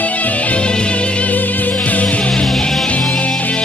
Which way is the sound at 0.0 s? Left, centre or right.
Left.